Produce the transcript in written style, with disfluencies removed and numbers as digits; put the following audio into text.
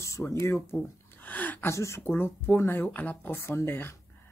Soigne yo po, azosukola mpo na yo à la profondeur.